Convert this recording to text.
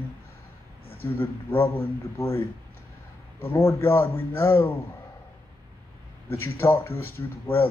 Through the rubble and debris. But Lord God, we know that you talk to us through the weather.